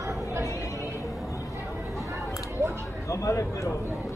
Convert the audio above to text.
No vale, pero.